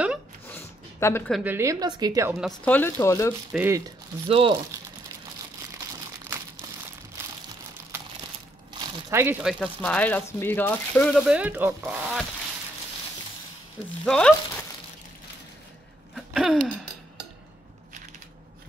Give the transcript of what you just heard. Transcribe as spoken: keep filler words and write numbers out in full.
Damit können wir leben. Das geht ja um das tolle, tolle Bild. So. Dann zeige ich euch das mal, das mega schöne Bild. Oh Gott. So.